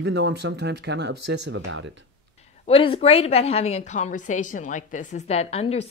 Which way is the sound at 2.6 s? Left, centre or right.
Left.